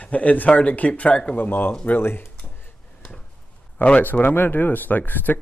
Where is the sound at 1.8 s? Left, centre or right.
Left.